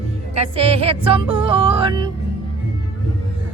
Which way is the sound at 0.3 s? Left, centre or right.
Centre.